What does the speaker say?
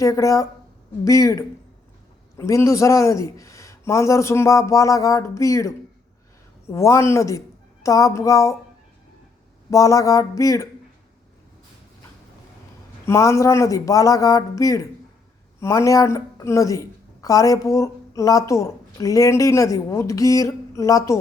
टेकड्या बीड. बिंदुसरा नदी मांजरसुंबा बालाघाट बीड. वान नदी तापगाव बालाघाट बीड. मांजरा नदी बालाघाट बीड. मन्याड नदी कारेपूर लातूर. लेंडी नदी उदगीर लातूर.